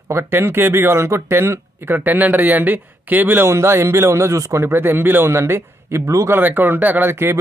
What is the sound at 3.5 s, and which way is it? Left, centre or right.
Speech, right.